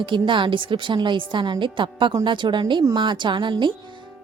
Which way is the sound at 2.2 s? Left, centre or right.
Right.